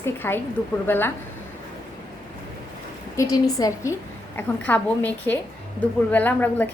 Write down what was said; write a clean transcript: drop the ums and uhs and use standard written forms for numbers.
খাই দুপুরবেলা, কেটে নিছে আর কি, এখন খাবো মেখে দুপুরবেলা। আমরাগুলো।